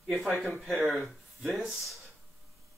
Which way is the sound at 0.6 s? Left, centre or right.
Centre.